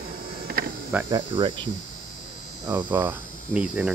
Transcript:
Back that direction of Nice.